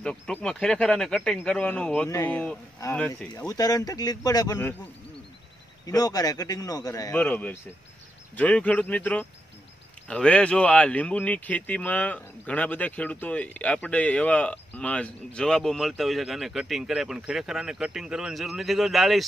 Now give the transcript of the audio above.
તો ટૂંકમાં ખરેખર આને કટિંગ કરવાનું હોતું નથી. ઉતારવાની તકલીફ પડે પણ ન કરાય, કટિંગ ન કરાય. બરોબર છે. જોયું ખેડૂત મિત્રો, હવે જો આ લીંબુની ખેતીમાં ઘણા બધા ખેડૂતો આપણે એવા જવાબો મળતા હોય છે કે આને કટિંગ કરાય, પણ ખરેખર આને કટિંગ કરવાની જરૂર નથી. તો ડાળી.